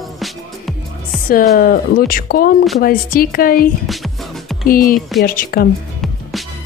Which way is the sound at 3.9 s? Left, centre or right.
Centre.